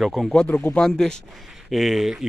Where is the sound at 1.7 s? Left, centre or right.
Centre.